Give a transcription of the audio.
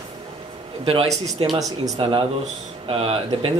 Pero hay sistemas instalados, depende.